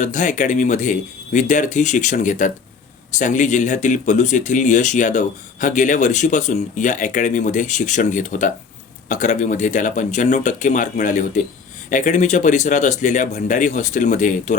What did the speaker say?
श्रद्धा अकॅडमीमध्ये विद्यार्थी शिक्षण घेतात. सांगली जिल्ह्यातील पलूस येथील यश यादव हा गेल्या वर्षीपासून या अकॅडमीमध्ये शिक्षण घेत होता. 11वीमध्ये त्याला 95% मार्क मिळाले होते. अकॅडमीच्या परिसरात असलेल्या भंडारी हॉस्टेलमध्ये तो.